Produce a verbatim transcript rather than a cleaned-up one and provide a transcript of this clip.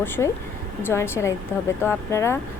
অবশ্যই জয়েন্ট সেলাই দিতে হবে। তো আপনারা।